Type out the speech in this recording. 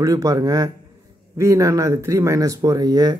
W பாருங்கள். வினா அது 3 மைனஸ் 4 ஐ.